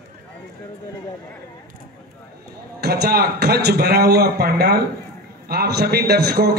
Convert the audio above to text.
खचाखच भरा हुआ पंडाल, आप सभी दर्शकों।